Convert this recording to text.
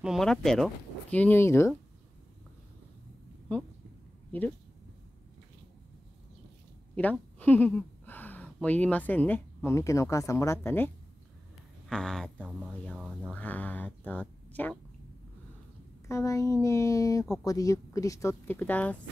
もうもらったやろ。牛乳いる？ん？いる？いらん？もういりませんね。もうミケのお母さんもらったね。ハート模様のハートちゃん。かわいいね。ここでゆっくりしとってください。